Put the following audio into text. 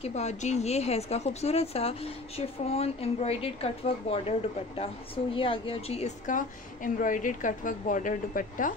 के बाद जी ये है इसका खूबसूरत सा chiffon embroidered cutwork border dupatta. So ये आ गया जी इसका embroidered cutwork border दुपट्टा।